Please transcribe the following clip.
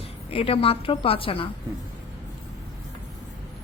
এটা মাত্র 5 আনা।